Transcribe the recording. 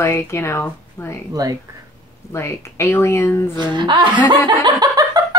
Like, you know, like aliens and.